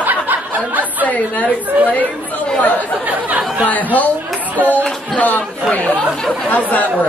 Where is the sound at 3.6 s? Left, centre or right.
Left.